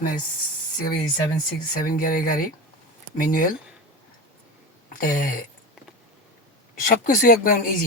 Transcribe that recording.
7 6 7 গিয়ারের গাড়ি, ম্যানুয়াল। সব কিছু একদম ইজি।